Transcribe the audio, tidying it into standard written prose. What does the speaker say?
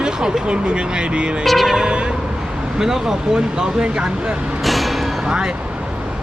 จะขอบคุณมึงยังไงดีอะไรเงี้ย ไม่ต้องขอบคุณเราเพื่อนกันเพื่อน ไป